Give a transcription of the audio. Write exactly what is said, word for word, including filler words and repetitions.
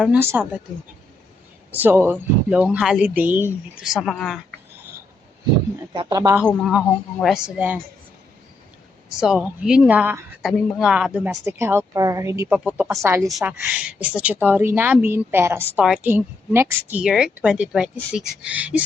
Araw ng Sabado. So, long holiday dito sa mga nagtatrabaho, mga Hong Kong residents. So, yun nga, kaming mga domestic helper, hindi pa po ito kasali sa statutory namin, pero starting next year, twenty twenty-six, is